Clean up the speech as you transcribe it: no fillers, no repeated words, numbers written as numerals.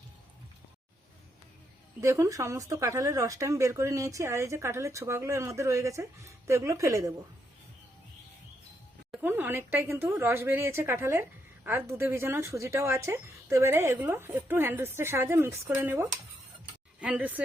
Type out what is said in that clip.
দেখুন, সমস্ত কাঁঠালের রসটা আমি বের করে নিয়েছি, আর এই যে কাঁঠালের ছোবাগুলো এর মধ্যে রয়ে গেছে, তো এগুলো ফেলে দেবো। দেখুন, অনেকটাই কিন্তু রস বেরিয়েছে কাঁঠালের, আর দুধে ভিজানো সুজিটাও আছে। তো এবারে এগুলো একটু হ্যান্ড উইস্কের সাহায্যে মিক্স করে নেব। হ্যান্ড।